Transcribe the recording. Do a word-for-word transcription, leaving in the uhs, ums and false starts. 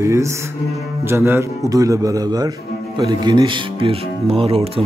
Caner Udu ile beraber böyle geniş bir mağara ortamı.